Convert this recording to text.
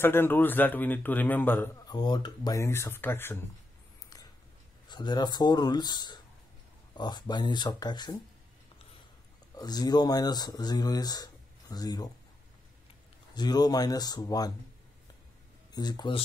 Certain rules that we need to remember about binary subtraction. So there are four rules of binary subtraction. 0 minus 0 is 0. 0 minus 1 is equals